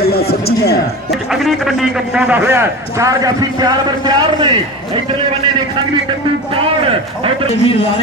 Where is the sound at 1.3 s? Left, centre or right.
Centre.